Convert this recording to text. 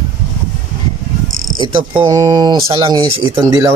Ito pong salangis, itong dilaw.